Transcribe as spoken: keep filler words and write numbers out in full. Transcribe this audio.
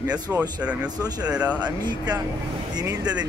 Mia suocera, mia suocera era amica di Nilde del